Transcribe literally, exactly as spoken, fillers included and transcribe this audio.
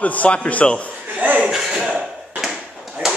And slap yourself. Hey!